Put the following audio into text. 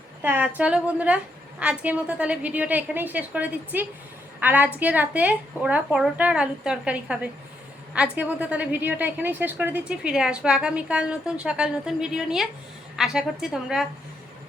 তা চলো বন্ধুরা, আজকের মতো তাহলে ভিডিওটা এখানেই শেষ করে দিচ্ছি। আর আজকে রাতে ওরা পরোটা আর আলুর তরকারি খাবে। আজকের মতো তাহলে ভিডিওটা এখানেই শেষ করে দিচ্ছি। ফিরে আসবো আগামীকাল নতুন সকাল নতুন ভিডিও নিয়ে। আশা করছি তোমরা